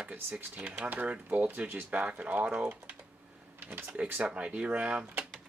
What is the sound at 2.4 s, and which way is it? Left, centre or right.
Speech, centre.